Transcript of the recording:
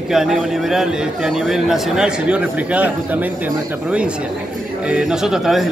Neoliberal a nivel nacional se vio reflejada justamente en nuestra provincia. Nosotros a través de